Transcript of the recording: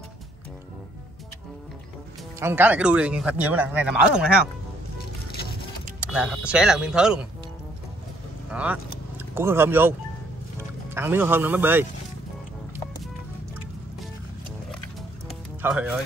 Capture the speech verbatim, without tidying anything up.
Không, cá này cái đuôi này thịt nhiều nè, này là mỡ không nè, thấy không? Nè, thịt xé là miếng thớ luôn. Đó, cuốn thơm vô. Ăn miếng thơm nữa mới bê. Trời ơi.